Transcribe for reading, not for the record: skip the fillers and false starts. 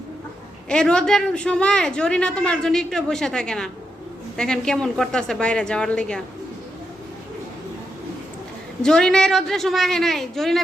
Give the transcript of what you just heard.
এই রোদের সময় জরিনা তোমার জন্য একটু বসে থাকে না। দেখেন কেমন করতেছে বাইরে যাওয়ার লেগা। জরিনা এই রোদ্রের সময় আহে নাই, জরিনা।